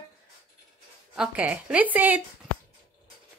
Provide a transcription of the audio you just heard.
Okay, let's eat.